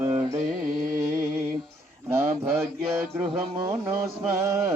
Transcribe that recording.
నా భాగ్య గృహమును.